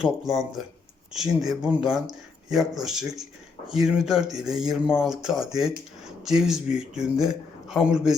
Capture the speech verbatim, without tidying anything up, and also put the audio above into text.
Toplandı. Şimdi bundan yaklaşık yirmi dört ile yirmi altı adet ceviz büyüklüğünde hamur bezi.